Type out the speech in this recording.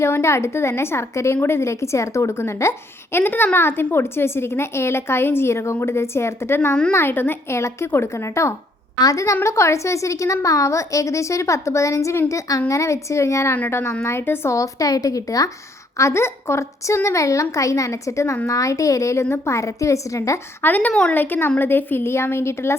കിലോന്റെ അടുത്ത് തന്നെ ശർക്കരയും കൂടി ഇതിലേക്ക് ചേർത്ത് കൊടുക്കുന്നുണ്ട്. എന്നിട്ട് നമ്മൾ ആദ്യം പൊടിച്ച് വെച്ചിരിക്കുന്ന ഏലക്കായും ജീരകവും കൂടി ഇതിൽ ചേർത്തിട്ട് നന്നായിട്ടൊന്ന് ഇളക്കി കൊടുക്കണം കേട്ടോ. ആദ്യം നമ്മൾ കുഴച്ച് വെച്ചിരിക്കുന്ന മാവ് ഏകദേശം ഒരു 10-15 മിനിറ്റ് അങ്ങനെ വെച്ച് കഴിഞ്ഞാലാണ് കേട്ടോ നന്നായിട്ട് സോഫ്റ്റായിട്ട് കിട്ടുക. അത് കുറച്ചൊന്ന് വെള്ളം കൈ നനച്ചിട്ട് നന്നായിട്ട് ഇലയിലൊന്ന് പരത്തി വെച്ചിട്ടുണ്ട്. അതിന്റെ മുകളിലേക്ക് നമ്മളിതേ ഫില്ല് ചെയ്യാൻ വേണ്ടിയിട്ടുള്ള